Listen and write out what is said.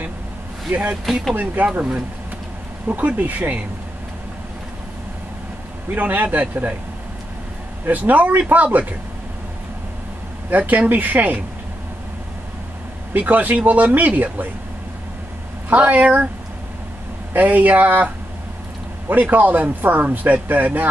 You had people in government who could be shamed. We don't have that today. There's no Republican that can be shamed because he will immediately hire a, what do you call them firms that now